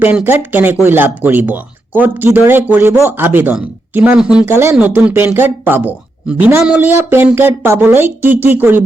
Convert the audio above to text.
PAN card কেনেকৈ লাভ কৰিব, ক'ত কিদৰে কৰিব আবেদন, কিমান সোনকালে নতুন পেন কাৰ্ড পাব, বিনামূলীয়া পেন কাৰ্ড পাবলৈ কি কি কৰিব।